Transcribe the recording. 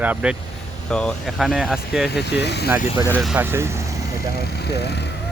Update. তো এখানে আজকে এসেছি নাজির বাজারের পাশেই, এটা হচ্ছে।